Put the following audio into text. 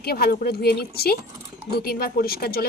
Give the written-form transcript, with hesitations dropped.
ভালো করে ধুয়ে নিচ্ছি, 2-3 বার পরিষ্কার জলে।